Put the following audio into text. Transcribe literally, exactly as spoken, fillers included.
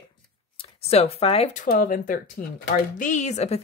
So five, twelve, and thirteen. Are these a